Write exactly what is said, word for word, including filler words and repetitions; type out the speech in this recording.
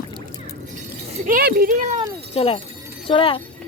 এ ভিজে গেলাম আমি। চলে আয়, চলে আয়।